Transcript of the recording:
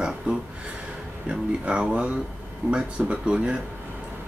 Satu yang di awal match sebetulnya.